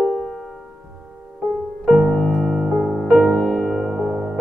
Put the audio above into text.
(no speech)